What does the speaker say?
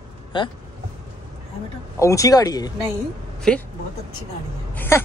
हैं? हाँ बेटा। ऊंची गाड़ी है? नहीं। फिर? बहुत अच्छी गाड़ी है।